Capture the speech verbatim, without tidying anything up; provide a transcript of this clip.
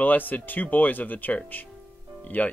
Molested two boys of the church. Yikes.